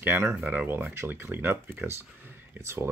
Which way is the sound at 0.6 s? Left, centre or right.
Right.